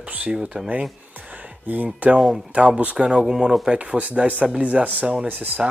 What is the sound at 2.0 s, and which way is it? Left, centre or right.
Speech, right.